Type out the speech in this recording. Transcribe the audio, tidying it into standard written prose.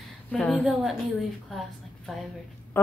Maybe they'll let me leave class like 5 or.